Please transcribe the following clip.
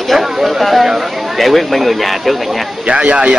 Giải quyết mấy người nhà trước này nha. Dạ.